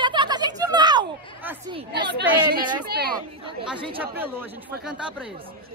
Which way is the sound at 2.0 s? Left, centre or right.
Right.